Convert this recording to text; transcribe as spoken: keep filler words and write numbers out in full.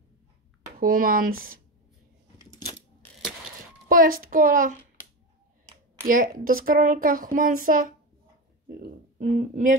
Humans. Pojazd Kola. Je, deskorolka Humansa. Miecz.